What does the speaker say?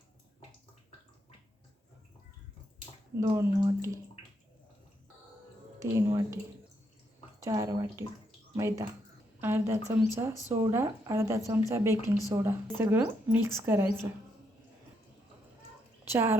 2 वाटी, 3 वाटी, 4 वाटी मैदा, अर्धा चमचा सोडा, अर्धा चमचा बेकिंग सोडा, सगळं मिक्स करायचं. 4.